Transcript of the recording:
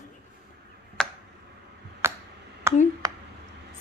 อุ๊ย